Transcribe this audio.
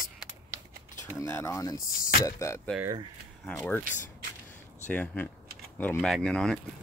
Turn that on and set that there. That works. See a little magnet on it.